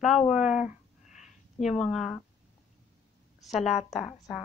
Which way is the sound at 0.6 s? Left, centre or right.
Left.